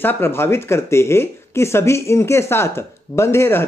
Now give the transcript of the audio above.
प्रभावित करते हैं कि सभी इनके साथ बंधे रहते।